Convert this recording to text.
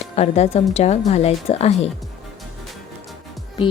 अर्धा चमचा घालायचं आहे.